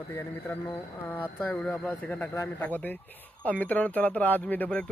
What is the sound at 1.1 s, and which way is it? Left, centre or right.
A man's voice, left.